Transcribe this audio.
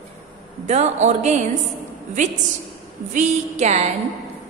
The organs which we can